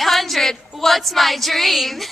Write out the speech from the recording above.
100, what's my dream?